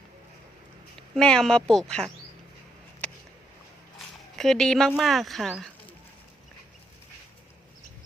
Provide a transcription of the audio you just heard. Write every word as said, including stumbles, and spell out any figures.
แม่เอามาปลูกผัก คือดีมากๆค่ะ